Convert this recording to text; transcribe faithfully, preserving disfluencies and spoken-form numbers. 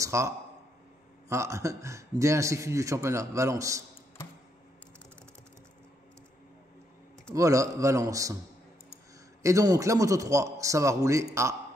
Sera ah, dernière section du championnat, Valence. Voilà, Valence. Et donc, la Moto trois, ça va rouler à